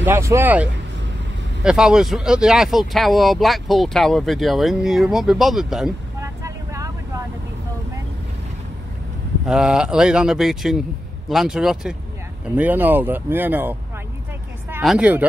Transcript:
That's right. If I was at the Eiffel Tower or Blackpool Tower videoing, you won't be bothered then. Well, I tell you where I would rather be filming. Laid on the beach in Lanzarote. Yeah. And me and all that, me and all. Right, you take care. Stay And you,